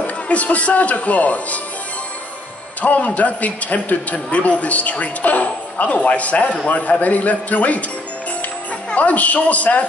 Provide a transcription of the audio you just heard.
Is for Santa Claus. Tom, don't be tempted to nibble this treat. Otherwise, Santa won't have any left to eat. I'm sure Santa